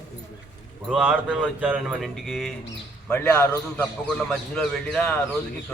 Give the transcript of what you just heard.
ఇప్పుడు ఆడపిల్లలు వచ్చారండి మన ఇంటికి, మళ్ళీ ఆ రోజున తప్పకుండా మధ్యలో వెళ్ళినా ఆ రోజుకి.